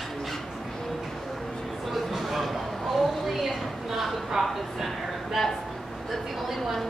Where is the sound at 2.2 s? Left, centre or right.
Centre.